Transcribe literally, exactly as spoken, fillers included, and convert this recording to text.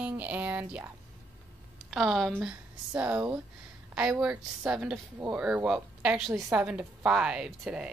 And yeah. Um, so I worked seven to four, or well, actually seven to five today.